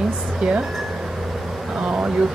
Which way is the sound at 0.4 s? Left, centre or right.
Right.